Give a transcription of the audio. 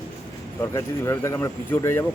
সরকার যদি ভেবে থাকে আমরা পিছিয়ে উঠে যাবো।